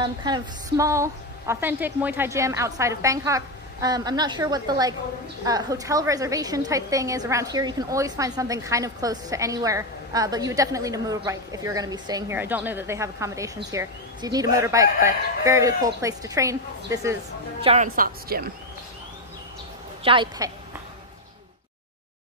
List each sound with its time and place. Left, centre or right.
0.0 s a woman's voice: centre
17.6 s a woman's voice: right
20.0 s a woman's voice: centre